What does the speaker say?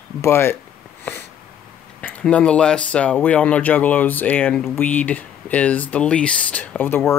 But nonetheless, we all know Juggalos and weed is the least of the worries.